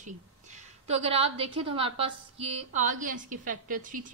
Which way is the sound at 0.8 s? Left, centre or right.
Centre.